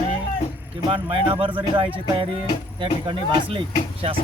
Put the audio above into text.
किमान महिनाभर जरी राहायची तयारी त्या ठिकाणी भासली शासन.